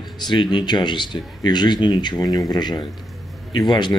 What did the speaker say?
средней тяжести, их жизни ничего не угрожает. И важное.